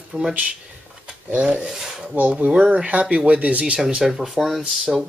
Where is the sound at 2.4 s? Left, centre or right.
Right.